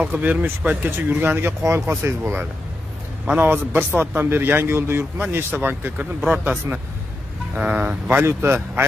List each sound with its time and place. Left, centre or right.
0.0 s a man's voice: centre
1.6 s a man's voice: right; by 6.5 s centre
7.5 s speech: centre
8.1 s a man's voice: right